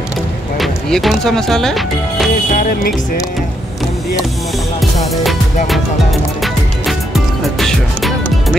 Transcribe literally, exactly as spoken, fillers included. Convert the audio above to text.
ये कौन सा मसाला है? ये सारे मिक्स है, M D H मसाला सारे, पूजा मसाला सारे। अच्छा।